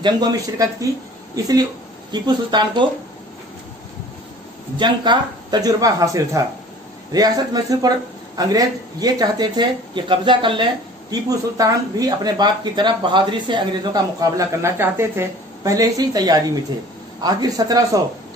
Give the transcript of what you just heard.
जंगों में शिरकत की, इसलिए टीपू सुल्तान को जंग का तजुर्बा हासिल था। रियासत मैसूर पर अंग्रेज ये चाहते थे कि कब्जा कर लें। टीपू सुल्तान भी अपने बाप की तरफ बहादुरी से अंग्रेजों का मुकाबला करना चाहते थे, पहले से ही तैयारी में थे। आखिर 1700।